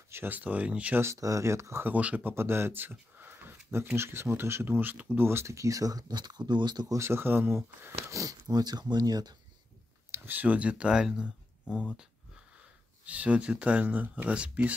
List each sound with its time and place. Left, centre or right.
0.1 s speech: right
1.0 s speech: right
1.9 s speech: centre
2.3 s speech: right
6.9 s speech: right
8.2 s speech: right
10.1 s speech: right
13.0 s speech: centre